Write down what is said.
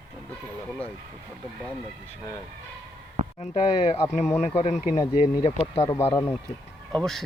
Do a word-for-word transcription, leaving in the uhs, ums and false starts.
এটা তো খোলাই, তো তারটা বান্ধা কিসে? এখানটায় আপনি মনে করেন কি না যে নিরাপত্তা আরও বাড়ানো উচিত? অবশ্যই।